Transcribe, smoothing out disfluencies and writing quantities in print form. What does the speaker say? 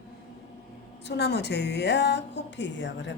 소나무 제유약, 호피 유약을.